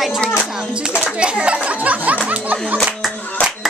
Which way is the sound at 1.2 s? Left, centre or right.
Right.